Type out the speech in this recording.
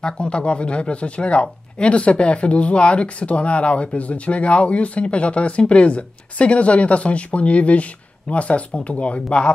Na conta Gov do representante legal. Entre o CPF do usuário, que se tornará o representante legal, e o CNPJ dessa empresa, seguindo as orientações disponíveis no acesso.gov/